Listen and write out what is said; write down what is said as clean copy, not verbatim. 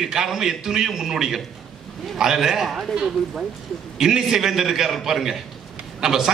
காரணம் எத்தனையோ முன்னோடிகள். அதுல இன்னிசை வேந்தர் இருக்காரு பாருங்க. நம்ம.